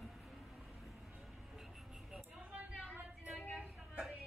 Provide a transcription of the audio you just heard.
4番でお待ちのお客様です。